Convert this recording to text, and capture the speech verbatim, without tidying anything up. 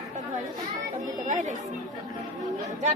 ধোয়াইছে, হাতটা ধুইতে বাইরে।